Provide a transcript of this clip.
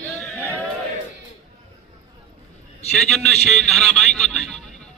সেই জন্য সেই ধারাবাহিকতায়।